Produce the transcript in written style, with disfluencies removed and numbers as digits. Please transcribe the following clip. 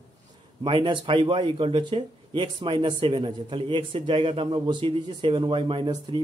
Minus 5y equal হচ্ছে x minus 7 আছে, তাহলে এক্স এর জায়গাতে আমরা বসিয়ে দিচ্ছি 7y minus 3।